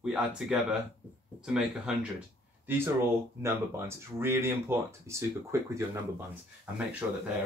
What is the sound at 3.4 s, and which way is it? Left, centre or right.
Speech, centre.